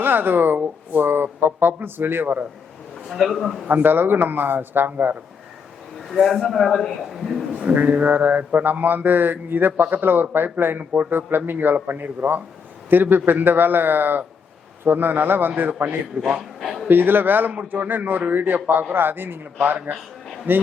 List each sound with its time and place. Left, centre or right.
0.0 s speech: right
3.1 s a man's voice: centre
3.7 s speech: right
6.1 s a man's voice: centre
7.6 s a sound: right
16.6 s a man's voice: centre
16.9 s a sound: right
18.9 s speech: right
19.9 s a sound: right